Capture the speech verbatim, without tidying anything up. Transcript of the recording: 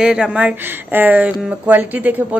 আমার কোয়ালিটি দেখে।